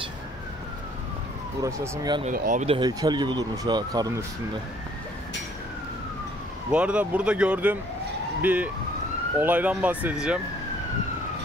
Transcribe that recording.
Uğraşasım gelmedi. Abi de heykel gibi durmuş ha karın üstünde. Bu arada burada gördüğüm bir olaydan bahsedeceğim.